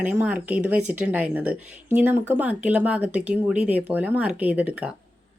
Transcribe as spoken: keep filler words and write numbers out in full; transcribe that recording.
Mark ചെയ്ത് വെച്ചിട്ടുണ്ടായിരുന്നത്. ഇനി നമുക്ക് ബാക്കിയുള്ള ഭാഗത്തേക്കും കൂടി ഇതേപോലെ മാർക്ക് ചെയ്തെടുക്കാം.